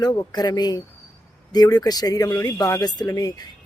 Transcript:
ఒక్కరమే, దేవుడి యొక్క శరీరంలోని భాగస్థులమే.